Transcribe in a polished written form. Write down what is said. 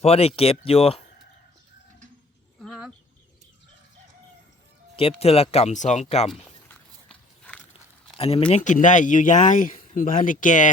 พอได้เก็บอยู่ เก็บเทื่อละกำสองกำ อันนี้มันยังกินได้อยู่ยาย มันบ่ทันได้แก่